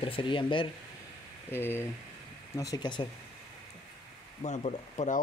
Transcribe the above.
Preferirían ver. No sé qué hacer. Bueno, por ahora.